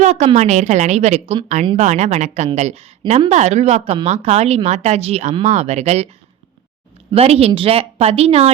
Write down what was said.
அருள்வாக்கம்மா நேயர்கள் அனைவருக்கும் அன்பான வணக்கங்கள். நம்ம அருள்வாக்கம்மா காளி மாதாஜி அம்மா அவர்கள் வருகின்ற 14.